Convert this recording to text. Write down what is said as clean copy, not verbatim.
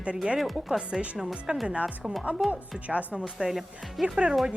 Інтер'єрів у класичному, скандинавському або сучасному стилі. Їх природні.